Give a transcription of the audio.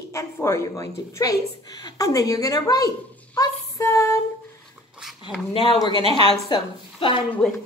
And 4. You're going to trace, and then you're going to write. Awesome. And now we're going to have some fun with